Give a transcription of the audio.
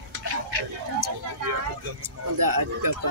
Mag-a-add ka pa.